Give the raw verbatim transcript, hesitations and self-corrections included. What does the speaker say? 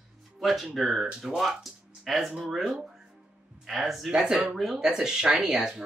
Fletchinder, Dewott, Azumarill, Azumarill. That's a, that's a shiny Azumarill.